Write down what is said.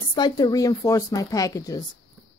Just like to reinforce my packages.